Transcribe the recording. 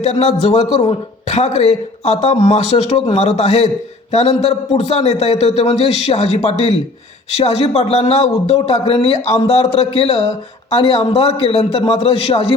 त्यांना जवळ करून ठाकरे आता मास्टरस्ट्रोक मारत आहेत. त्यानंतर पुढचा नेता येतोय ते म्हणजे शहाजी पाटील. शहाजी पाटलांना उद्धव ठाकरेंनी आमदार तर केलं आणि आमदार केल्यानंतर मात्र शहाजी.